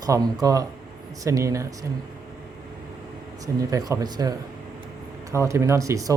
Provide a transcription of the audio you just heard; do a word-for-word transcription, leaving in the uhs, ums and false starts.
คอมก็เส้นนี้นะ เส้น เส้นนี้ไปคอมเพรสเซอร์ เข้า terminal สีส้ม.